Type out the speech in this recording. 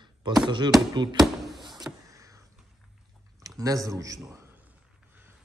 Пасажиру тут незручно.